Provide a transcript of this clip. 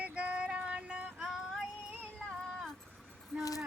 गरान आईला. नवरा.